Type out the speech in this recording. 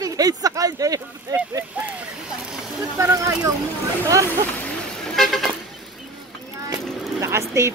Bigay sa kanya yung Ba't parang ayaw mo? Nakastay.